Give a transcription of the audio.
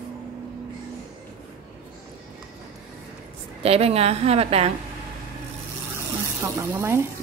Chạy bằng hai bạc đạn. Hoạt động của máy này.